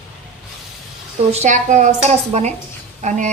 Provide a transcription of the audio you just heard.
તો શાક સરસ બને અને.